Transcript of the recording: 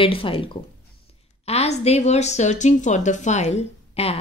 Red file को। As they were searching for the file,